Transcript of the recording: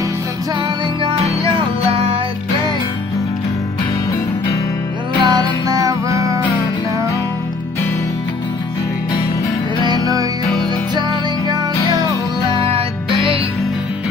Use in turning on your light, babe. The light I never know. It ain't no use in turning on your light, babe.